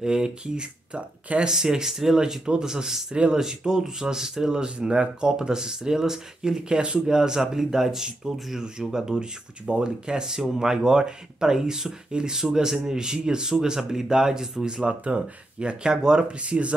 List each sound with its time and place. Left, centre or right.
0.0 s speech: right
4.6 s speech: right
5.3 s speech: right
6.8 s speech: right
7.2 s speech: centre
14.7 s speech: right
16.3 s speech: right